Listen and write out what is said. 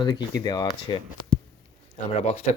মধ্যে কী কী দেওয়া আছে। আমরা বক্সটা।